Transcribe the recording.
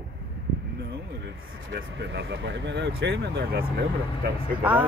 Não, ele, se tivesse um pedaço, dá pra remendar. Eu tinha remendado já, você lembra? Tava sem pedaço.